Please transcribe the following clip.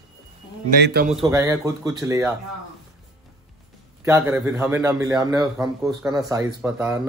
नहीं तो हम उसको कहेंगे खुद कुछ ले आ। क्या करें फिर, हमें ना मिले, हमको उसका ना साइज पता ना।